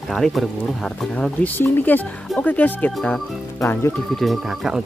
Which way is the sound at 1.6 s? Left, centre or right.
Left.